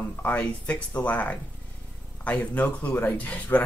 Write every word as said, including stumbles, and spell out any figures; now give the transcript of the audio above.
I fixed the lag. I have no clue what I did, but